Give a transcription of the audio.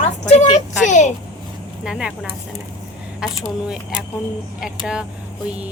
তারপরে কেক কাটবো। না না, এখন আসে না। আর সোনু এখন একটা ওই।